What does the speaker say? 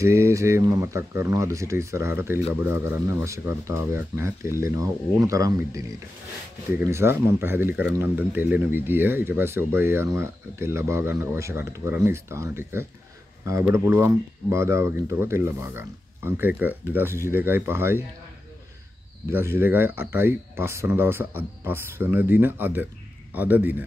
විශේෂයෙන්ම මතක් කරනවා අද සිට ඉස්සරහට තෙල් ගබඩා කරන්න අවශ්‍ය කර්තාවයක් නැහැ. තෙල් එනවා ඕන තරම් මිද්දෙනියට. ඉතින් ඒක නිසා මම පැහැදිලි කරන්නම් දැන් තෙල් එන විදිය. ඊට පස්සේ ඔබ ඒ අනුව තෙල් ලබා ගන්න අවශ්‍ය කටයුතු කරන්න ස්ථාන ටික ඔබට පුළුවන් බාධාවකින් තොරව තෙල් ලබා ගන්න. අංක 1 2022 5යි 2022 8යි 5 වන දවස 5 වන දින අද දින.